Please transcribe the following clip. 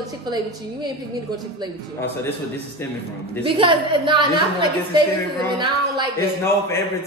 Chick-fil-A with you. You ain't pick me to go Chick-fil-A with you. Oh, so this what this is stemming from. Because nah, I feel like it's favoritism, and I don't like that. It's no favoritism.